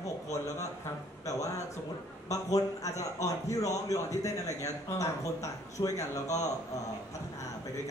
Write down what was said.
6 คนแล้วก็ ครับ แบบว่าสมมติบางคนอาจจะอ่อนที่ร้องหรืออ่อนที่เต้นอะไรเงี้ยต่างคนต่างช่วยกันแล้วก็พัฒนาไปด้วยกัน